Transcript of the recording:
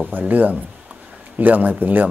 ว่าเรื่องมันเป็นเรื่อง